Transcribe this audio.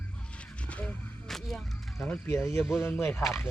เออ มันเอียง แล้วมันเปลี่ยนเยอะบนมันเมื่อยทับเลย